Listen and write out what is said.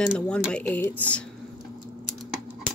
Then the 1x8s.